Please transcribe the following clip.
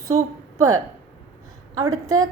Super. അവിടുത്തെ.